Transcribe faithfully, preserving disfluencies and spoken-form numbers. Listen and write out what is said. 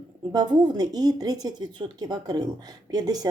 бавовни і тридцять відсотків акрилу. п'ятдесят.